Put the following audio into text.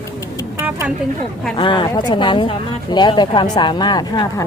5,000ถึง6,000 เพราะฉะนั้นแล้วแต่ความสามารถ 5,000